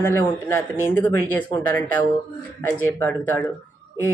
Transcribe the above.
ఉంటున్న అతన్ని ఎందుకు పెళ్లి చేసుకుంటానంటావు అని చెప్పి అడుగుతాడు.